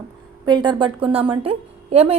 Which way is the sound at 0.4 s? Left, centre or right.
Centre.